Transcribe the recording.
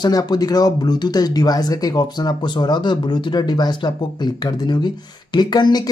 आपको दिख रहा होगा ब्लूटूथ डिवाइस का एक ऑप्शन आपको शो हो रहा होगा, तो ब्लूटूथ डिवाइस पे आपको क्लिक कर देनी होगी। क्लिक करने के